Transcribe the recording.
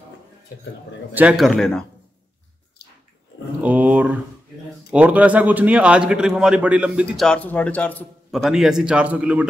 Check करना पड़ेगा। Check कर लेना। और तो ऐसा कुछ नहीं है। आज की ट्रिप हमारी बड़ी लंबी थी, 400 450 पता नहीं ऐसी 400 किलोमीटर।